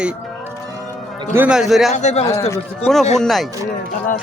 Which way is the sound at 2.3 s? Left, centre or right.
Left.